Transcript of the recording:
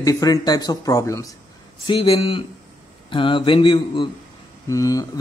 Different types of problems. See, when